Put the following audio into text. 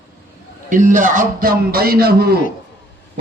ইল্লা আবদাম বাইনাহু।